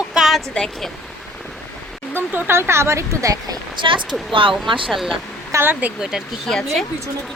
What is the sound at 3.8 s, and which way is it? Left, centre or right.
Speech, right.